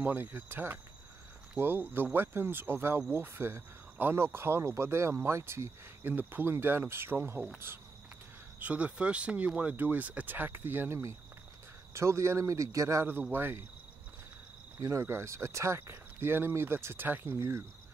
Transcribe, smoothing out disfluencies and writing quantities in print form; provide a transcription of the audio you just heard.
Demonic attack? Well, the weapons of our warfare are not carnal, but they are mighty in the pulling down of strongholds. So the first thing you want to do is attack the enemy. Tell the enemy to get out of the way. You know, guys, attack the enemy that's attacking you.